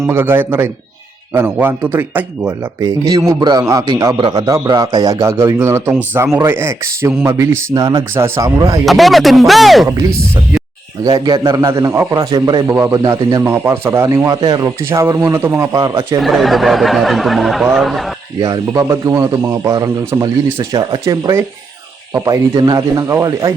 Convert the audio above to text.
Magagayat na rin. Ano, 1, 2, 3. Ay, wala, peke. Hindi umubra ang aking abracadabra, kaya gagawin ko na tong Samurai X, yung mabilis na nagsasamurai. Aba, Ayun, mga par, matindi! napakabilis. At yun, nagayat-gayat na rin natin ng okra. Siyempre, ibababad natin yan mga par sa running water. Magsishower muna to mga par. At siyempre, ibababad natin to mga par. Yan, ibababad ko muna to mga par hanggang sa malinis na siya. At siyempre, papainitin natin ng kawali. Ay,